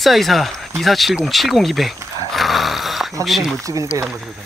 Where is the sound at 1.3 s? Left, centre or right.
Centre.